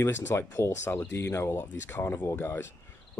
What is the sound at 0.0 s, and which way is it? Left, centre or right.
Speech, left.